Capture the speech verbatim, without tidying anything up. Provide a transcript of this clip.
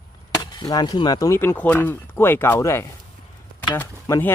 ลานขึ้นมาตรงนี้เป็นโคนกล้วยเก่าด้วย นะมันแห้ง